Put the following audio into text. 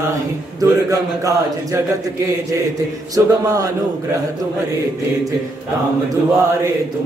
दुर्गम काज जगत के जेते, सुगमानुग्रह तुमरे तेथे। राम दुआरे तुम।